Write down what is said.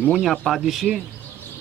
Η μόνη απάντηση.